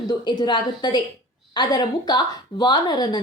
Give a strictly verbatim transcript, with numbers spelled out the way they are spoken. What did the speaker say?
ಎದುರಾಗುತ್ತದೆ. ಅದರ ಮುಖ ವಾನರನ.